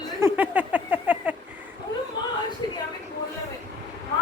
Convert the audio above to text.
মা আসেনি, আমি বললাম।